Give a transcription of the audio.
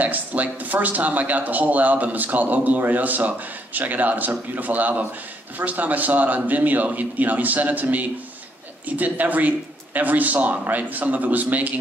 Like the first time I got the whole album, it's called O Glorioso. Check it out, it's a beautiful album. The first time I saw it on Vimeo, he sent it to me. He did every song, right? Some of it was making.